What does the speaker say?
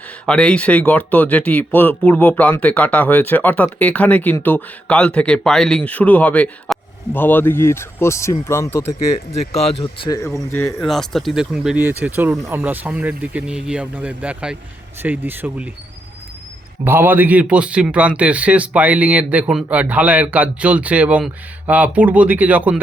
আর এই সেই গর্ত যেটি পূর্ব প্রান্তে কাটা হয়েছে, অর্থাৎ এখানে কিন্তু কাল থেকে পাইলিং শুরু হবে। ভাবাদিঘির পশ্চিম প্রান্ত থেকে যে কাজ হচ্ছে এবং যে রাস্তাটি দেখুন বেরিয়েছে, চলুন আমরা সামনের দিকে নিয়ে গিয়ে আপনাদের দেখাই সেই দৃশ্যগুলি। ভাবাদিঘির পশ্চিম প্রান্তের শেষ পাইলিংয়ের দেখুন ঢালাইয়ের কাজ চলছে এবং পূর্ব দিকে যখন